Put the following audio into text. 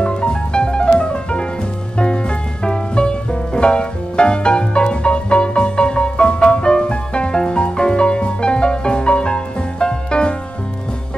(no speech)